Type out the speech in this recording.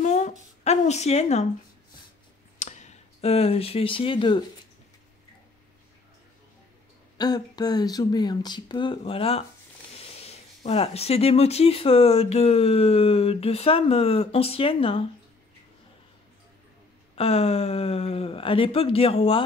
À l'ancienne. Je vais essayer de hop, zoomer un petit peu, voilà. Voilà, c'est des motifs de femmes anciennes à l'époque des rois.